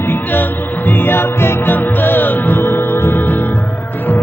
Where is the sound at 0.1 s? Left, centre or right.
Left.